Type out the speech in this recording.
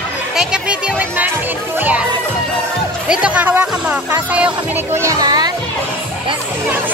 Take a video with Mommy and Kuya. Dito ka, hawakan mo. Kasayaw kami ni Kuya, ha? Yan.